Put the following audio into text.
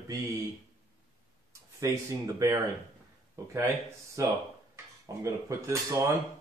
Be facing the bearing. Okay, so I'm going to put this on.